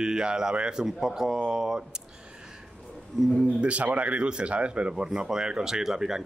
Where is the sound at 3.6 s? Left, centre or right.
Right.